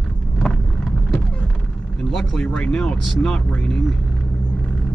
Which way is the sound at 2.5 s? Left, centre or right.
Centre.